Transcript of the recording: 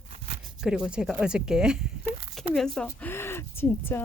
그리고 제가 어저께 캐면서 진짜.